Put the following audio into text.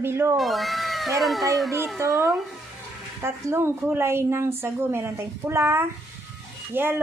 Below. Meron tayo dito tatlong kulay ng sago. Meron tayong pula, yellow,